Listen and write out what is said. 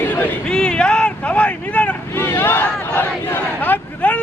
PR Gavai மீதான தாக்குதல்.